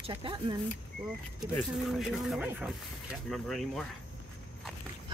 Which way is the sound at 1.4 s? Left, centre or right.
Centre.